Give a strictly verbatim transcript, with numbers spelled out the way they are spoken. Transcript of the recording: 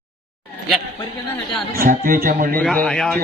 सातवीच्या मुलींचं. या-